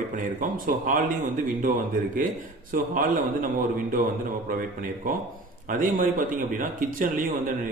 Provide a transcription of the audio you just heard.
பண்ணியிருக்கோம். ஸோ ஹால்லையும் வந்து விண்டோ வந்து இருக்குது. ஸோ ஹாலில் வந்து நம்ம ஒரு விண்டோ வந்து நம்ம ப்ரொவைட் பண்ணியிருக்கோம். அதே மாதிரி பார்த்தீங்க அப்படின்னா கிச்சன்லேயும் வந்து.